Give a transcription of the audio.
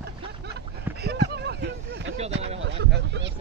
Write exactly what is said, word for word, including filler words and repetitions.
Jeg skal ha den jeg vil ha der.